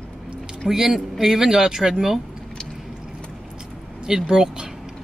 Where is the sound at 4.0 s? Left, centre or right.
Right.